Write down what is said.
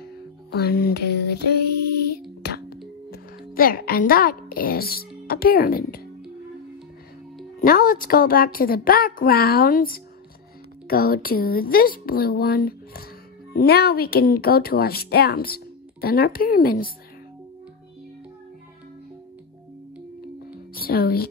1, 2, 3, tap. There, and that is a pyramid. Now let's go back to the backgrounds. Go to this blue one. Now we can go to our stamps, then our pyramids there. So we